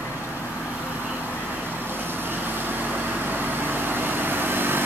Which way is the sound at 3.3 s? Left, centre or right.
Right.